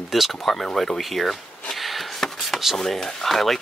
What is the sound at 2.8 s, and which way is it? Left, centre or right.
Speech, centre.